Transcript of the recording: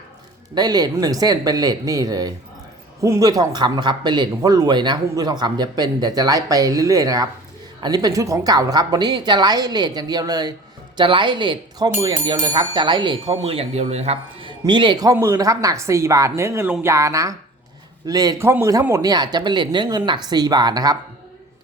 ได้เลสมาหนึ่งเส้นเป็นเลสนี่เลย หุ้มด้วยทองคำนะครับ เป็นเลสหลวงพ่อรวยนะ หุ้มด้วยทองคำเดี๋ยวจะไลฟ์ไปเรื่อยๆนะครับ อันนี้เป็นชุดของเก่านะครับ วันนี้จะไลฟ์เลสอย่างเดียวเลย จะไลฟ์เลสข้อมืออย่างเดียวเลยครับ จะไลฟ์เลสข้อมืออย่างเดียวเลยนะครับ มีเลสข้อมือนะครับหนัก 4 บาท เนื้อเงินลงยานะ เลสข้อมือทั้งหมดเนี่ยจะเป็นเลสเนื้อเงินหนัก 4 บาทนะครับ